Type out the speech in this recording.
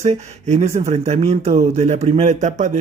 En ese enfrentamiento de la primera etapa de